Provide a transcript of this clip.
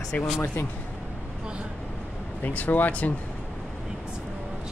Say one more thing. What? Thanks for watching. Thanks for watching.